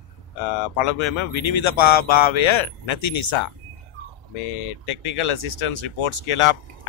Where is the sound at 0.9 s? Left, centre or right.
Left.